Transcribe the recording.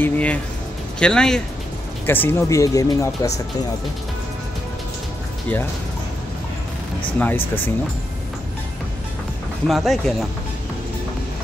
ये खेलना है, ये कसिनो भी है, गेमिंग आप कर सकते हैं यहाँ पे। या it's nice casino. तुम्हें आता है खेलना?